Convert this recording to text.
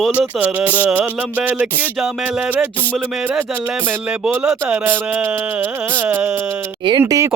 బోలో తారారా లంబేలకి జామేలరే జుంబులు మేరే జల్లే మెల్లే బోలో తారారా. ఏంటి?